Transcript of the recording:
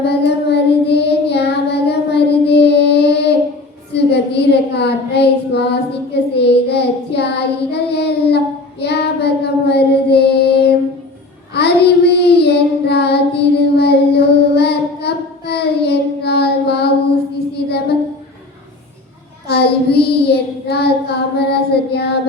ஞாபகம் வருதே, ஞாபகம் வருதே. சுதந்திர காற்றை சுவாசிக்க செய்த தியாகிகள் எல்லாம் ஞாபகம் வருதே. அறிவு என்றால் திருவள்ளுவர், கப்பல் என்றால் வஉசி சிதம்பரம், கல்வி என்றால் காமராசர் ஞாபகம்.